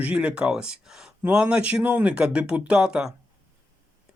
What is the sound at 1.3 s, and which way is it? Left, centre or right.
Speech, centre.